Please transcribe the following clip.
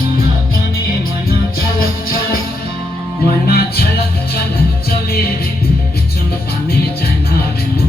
পানে ময়না ছলক ছলক, ময়না ছলক ছলক চলে রে, পিছন পানে চায় না রে।